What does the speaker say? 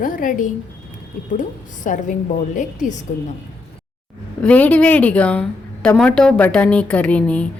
Ready. ఇప్పుడు serving బౌల్లోకి తీసుకుందాం. వేడివేడిగా టమాటో బఠానీ కర్రీని.